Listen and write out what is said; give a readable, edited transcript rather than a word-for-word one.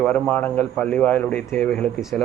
வருமானங்கள் பள்ளிவாயலுடைய தேவைகளுக்கு.